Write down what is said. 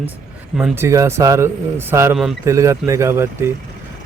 మంచిగా సార్ మన తెలుగు అతనే కాబట్టి.